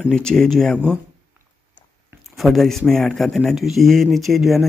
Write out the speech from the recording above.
नीचे जो है वो फर्दर इसमें ऐड कर देना है। जो ये नीचे जो है ना।